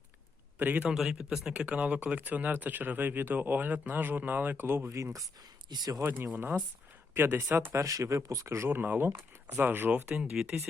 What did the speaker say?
Привіт вам, дорогі підписники каналу Колекціонер. Це черговий відеоогляд на журнали Клуб Вінкс. І сьогодні у нас 51-й випуск журналу за жовтень.